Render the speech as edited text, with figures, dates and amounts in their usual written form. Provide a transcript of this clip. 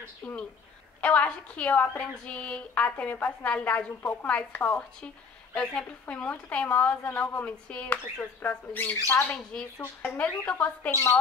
Em mim. Eu acho que eu aprendi a ter minha personalidade um pouco mais forte. Eu sempre fui muito teimosa, não vou mentir, as pessoas próximas de mim sabem disso. Mas mesmo que eu fosse teimosa,